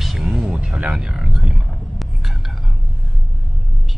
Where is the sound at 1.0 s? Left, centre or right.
Centre.